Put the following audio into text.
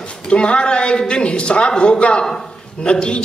तुम्हारा एक दिन हिसाब होगा, नतीजा।